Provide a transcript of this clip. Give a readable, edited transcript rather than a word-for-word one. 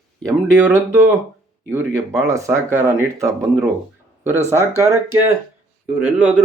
MD ಅವರಂತೂ ಇವರಿಗೆ ಭಾಳ ಸಹಕಾರ ನೀಡ್ತಾ ಬಂದರು. ಇವರ ಸಹಕಾರಕ್ಕೆ ಇವರೆಲ್ಲೋದ್ರು.